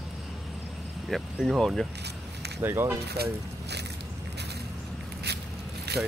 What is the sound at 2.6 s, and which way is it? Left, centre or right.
Speech, right.